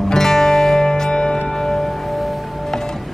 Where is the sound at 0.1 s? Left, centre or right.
Centre.